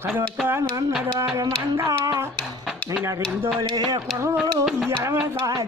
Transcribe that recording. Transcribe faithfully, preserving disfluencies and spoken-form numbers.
చదువుతానన్నదారు మంగ నేను రెండోలే కుర్రలు ఎడమ.